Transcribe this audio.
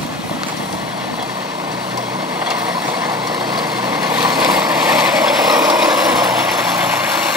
(no speech)